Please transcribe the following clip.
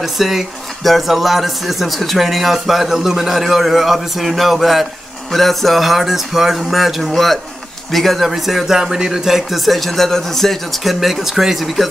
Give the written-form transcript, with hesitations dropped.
To see, there's a lot of systems constraining us by the Illuminati order. Obviously you know that, but that's the hardest part. Imagine what? Because every single time we need to take decisions, and those decisions can make us crazy because